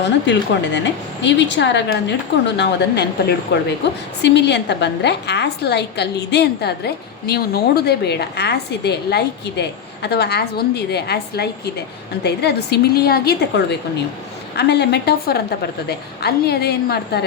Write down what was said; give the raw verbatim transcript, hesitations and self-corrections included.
ತಿಳ್ಕೊಂಡಿದ್ದೇನೆ. ಈ ವಿಚಾರಗಳನ್ನು ಇಟ್ಕೊಂಡು ನಾವು ಅದನ್ನು ನೆನಪಲ್ಲಿ ಇಟ್ಕೊಳ್ಬೇಕು. ಸಿಮಿಲಿ ಅಂತ ಬಂದರೆ ಆ್ಯಸ್ ಲೈಕ್ ಅಲ್ಲಿ ಇದೆ ಅಂತಾದರೆ ನೀವು ನೋಡೋದೇ ಬೇಡ. ಆ್ಯಸ್ ಇದೆ, ಲೈಕ್ ಇದೆ, ಅಥವಾ ಆ್ಯಸ್ ಒಂದಿದೆ, ಆ್ಯಸ್ ಲೈಕ್ ಇದೆ ಅಂತ ಇದ್ದರೆ ಅದು ಸಿಮಿಲಿಯಾಗಿ ತಗೊಳ್ಬೇಕು ನೀವು. ಆಮೇಲೆ ಮೆಟಾಫರ್ ಅಂತ ಬರ್ತದೆ. ಅಲ್ಲಿ ಅದೇ ಏನು ಮಾಡ್ತಾರೆ?